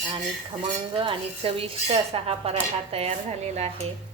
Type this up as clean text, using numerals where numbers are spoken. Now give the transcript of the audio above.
आणि खमंग आणि चविष्ट असा हा पराठा तयार झालेला आहे.